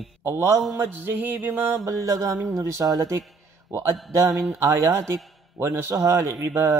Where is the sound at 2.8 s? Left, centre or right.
Right.